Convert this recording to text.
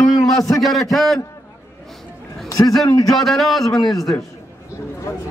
Duyulması gereken sizin mücadele azminizdir.